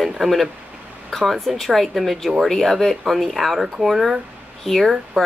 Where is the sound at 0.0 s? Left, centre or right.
Centre.